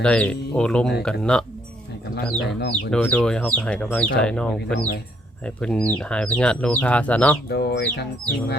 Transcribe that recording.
ได้โอ้ลมกันเนาะ ให้กำลังใจน้องเพิ่น โดยเฮาก็ให้กำลังใจน้องเพิ่น ให้เพิ่นหายพยาธิโรคาซะเนาะ โดยทางทีมงา